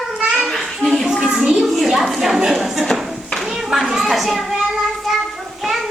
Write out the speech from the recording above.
Ні, з-під снігу я з'явилася. Мамі скажи. З'явилася.